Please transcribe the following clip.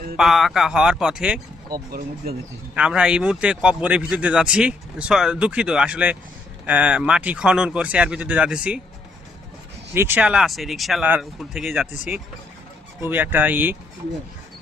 পাকা হওয়ার পথে আমরা এই মুহূর্তে কব্বরের ভিতর দিয়ে যাচ্ছি। দুঃখিত, আসলে মাটি খনন করছে, এর ভিতর দিয়ে যাচ্ছি। রিক্সাওয়ালা আছে, রিক্সাওয়ালার উপর থেকে যাচ্ছি। খুবই একটা।